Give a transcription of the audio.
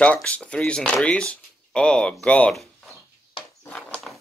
Attacks, threes and threes. Oh, God.